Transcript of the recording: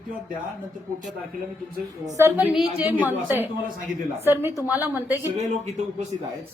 युक्तिवाद द्या, नंतर पुढच्या तारखेला मी तुमचं सर, पण मी जे ऐकून घेतो असं मी तुम्हाला सांगितलेलं आहे. सर, मी तुम्हाला म्हणते की सगळे लोक इथे उपस्थित आहेत.